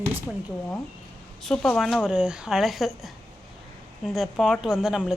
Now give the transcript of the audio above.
Use பண்ணிக்குவோம். சூப்பரான ஒரு அழகு இந்த பாட் வந்து நம்மளுக்கு.